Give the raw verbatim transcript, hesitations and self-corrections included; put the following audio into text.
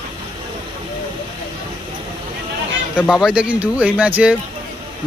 তো বাবাইদা কিন্তু এই ম্যাচে।